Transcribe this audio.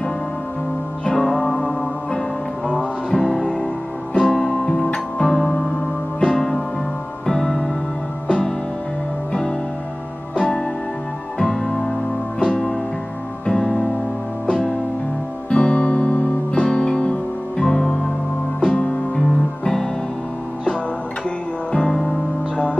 저 멀리. 저기 여자.